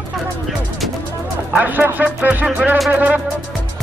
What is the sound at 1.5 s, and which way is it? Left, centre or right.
Speech, right.